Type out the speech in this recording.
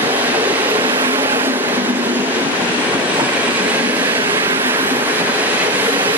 (no speech)